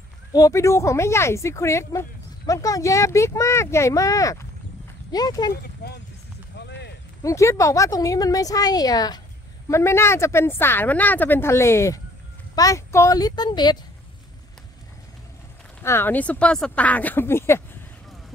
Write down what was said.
โอ้ไปดูของแม่ใหญ่สิคริสมันก็ yeah, big มากใหญ่มาก Yeah, can ลุงคิดบอกว่าตรงนี้มันไม่ใช่อ่ะมันไม่น่าจะเป็นสระมันน่าจะเป็นทะเล ไป go little bit. อันนี้ซูเปอร์สตาร์กับเมีย